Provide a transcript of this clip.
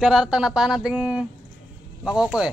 Kararatang na pa nanding makoko e.